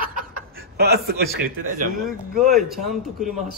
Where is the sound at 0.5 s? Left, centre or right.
Right.